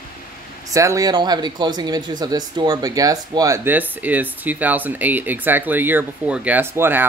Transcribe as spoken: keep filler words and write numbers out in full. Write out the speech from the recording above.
Sadly, I don't have any closing images of this store, but guess what? This is two thousand eight, exactly a year before. Guess what happened?